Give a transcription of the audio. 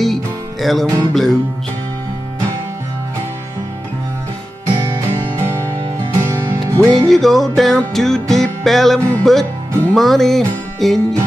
Deep Ellum Blues. When you go down to Deep Ellum, put money in your